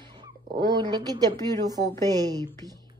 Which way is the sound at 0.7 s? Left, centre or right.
Centre.